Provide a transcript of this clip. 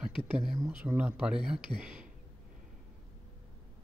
Aquí tenemos una pareja que